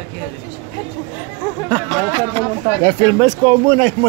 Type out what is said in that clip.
Te filmez cu o mână, mă.